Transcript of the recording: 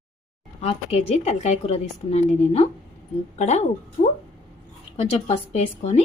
Half KG తలకాయ కూర తీసుకున్నాండి నేను. ఇక్కడ ఉప్పు కొంచెం పసుపు వేసుకొని.